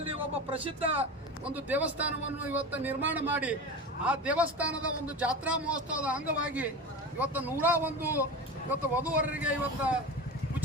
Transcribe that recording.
ಒಬ್ಬ ಪ್ರಸಿದ್ಧ ಒಂದು ದೇವಸ್ಥಾನವನ್ನು ಇವತ್ತು ನಿರ್ಮಾಣ ಮಾಡಿ, ಆ ದೇವಸ್ಥಾನದ ಒಂದು ಜಾತ್ರಾ ಮಹೋತ್ಸವದ ಅಂಗವಾಗಿ ಇವತ್ತು 101 ಇವತ್ತು ವಧುವರರಿಗೆ ಇವತ್ತು.